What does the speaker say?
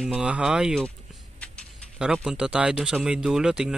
Mga hayop. Tara, punta tayo dun sa may dulo. Tingnan.